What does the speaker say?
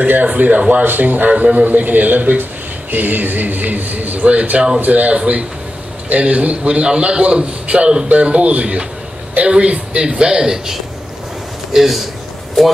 Athlete. I've watched him. I remember him making the Olympics. He's a very talented athlete. And I'm not going to try to bamboozle you. Every advantage is on.